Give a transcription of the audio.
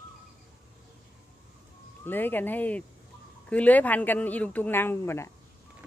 เลื้อยกันให้ คือเลื้อยพันกันอีลุงตุงนางหมดอะ